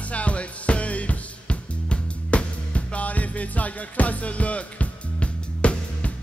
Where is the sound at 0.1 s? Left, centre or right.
Left.